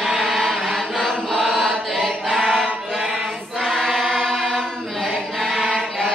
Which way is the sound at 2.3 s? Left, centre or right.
Centre.